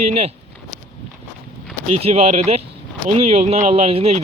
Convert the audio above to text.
Dine itibar eder. Onun yolundan Allah'ın izniyle gider.